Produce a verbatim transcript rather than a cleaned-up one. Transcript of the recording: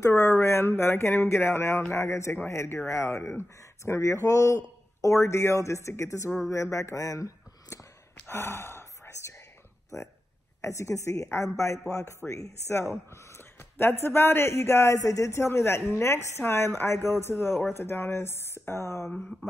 The rubber band that I can't even get out now. Now I gotta take my headgear out, and it's gonna be a whole ordeal just to get this rubber band back in. Frustrating. But as you can see, I'm bite block free. So that's about it, you guys. They did tell me that next time I go to the orthodontist, um,